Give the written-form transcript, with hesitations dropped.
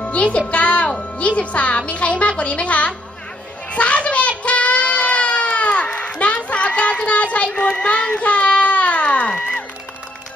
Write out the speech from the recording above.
29 23 มีใครให้มากกว่านี้ไหมคะ 31 ค่ะ นางสาวกาญจนาชัยบุญมั่งค่ะ